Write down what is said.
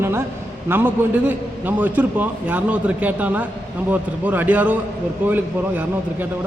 என்னென்னா, நமக்கு வேண்டியது நம்ம வச்சுருப்போம். யாருன்னா ஒருத்தர் கேட்டானா, நம்ம ஒருத்தர் போகிற அடியாரோ ஒரு கோவிலுக்கு போகிறோம், யாருன்னா ஒருத்தர் கேட்டால் கூட.